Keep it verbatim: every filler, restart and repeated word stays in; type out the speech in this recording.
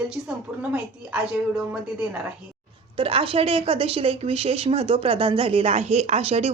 संपूर्ण माहिती आज या व्हिडिओमध्ये देणार आहे. तर आषाढी एकादशीला एक विशेष महत्त्व प्रदान झालेलं आहे. आषाढी.